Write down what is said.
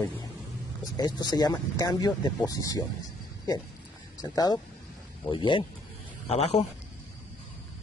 Muy bien. Pues esto se llama cambio de posiciones. Bien. Sentado. Muy bien. Abajo.